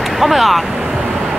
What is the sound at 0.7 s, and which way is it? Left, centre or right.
Vehicle, centre.